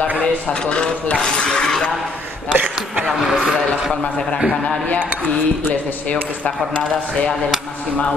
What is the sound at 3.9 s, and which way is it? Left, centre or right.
Speech, centre.